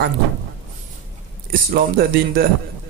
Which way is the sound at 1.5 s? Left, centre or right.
Right.